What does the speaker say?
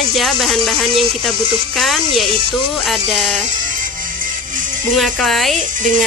Aja bahan-bahan yang kita butuhkan, yaitu ada bunga klai.